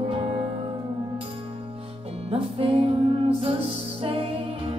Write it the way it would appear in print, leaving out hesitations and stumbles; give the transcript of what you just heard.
And nothing's the same.